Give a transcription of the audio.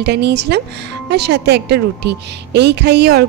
নিয়েছিলাম আর সাথে একটা রুটি। এই খাইয়ে।